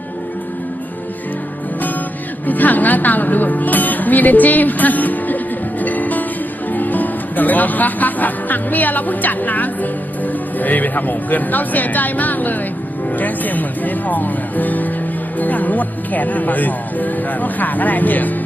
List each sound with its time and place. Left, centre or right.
2.5 s speech: left
5.8 s music: left
6.7 s speech: left